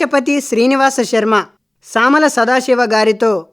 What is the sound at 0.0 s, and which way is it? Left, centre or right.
Speech, centre.